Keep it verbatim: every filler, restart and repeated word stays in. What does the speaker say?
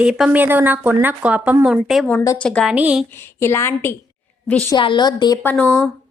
దీపం మీద నాకున్న కోపం ఉంటే ఉండొచ్చు, కానీ ఇలాంటి విషయాల్లో దీపను.